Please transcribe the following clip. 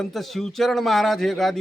संत शिवचरण महाराज हे गादी.